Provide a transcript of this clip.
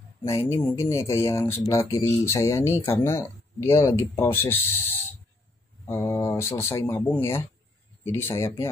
Nah ini mungkin ya kayak yang sebelah kiri saya nih, karena dia lagi proses selesai mabung ya, jadi sayapnya.